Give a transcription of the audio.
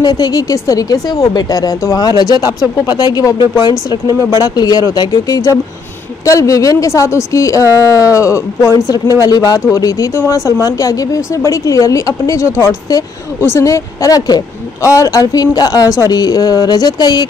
थे कि किस तरीके से वो बेटर हैं। तो वहाँ रजत, आप सबको पता है कि वो अपने पॉइंट्स रखने में बड़ा क्लियर होता है, क्योंकि जब कल विवियन के साथ उसकी पॉइंट्स रखने वाली बात हो रही थी तो वहाँ सलमान के आगे भी उसने बड़ी क्लियरली अपने जो थॉट्स थे उसने रखे। और अरफीन का सॉरी रजत का ये